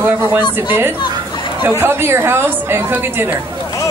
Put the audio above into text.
Whoever wants to bid, he'll come to your house and cook a dinner.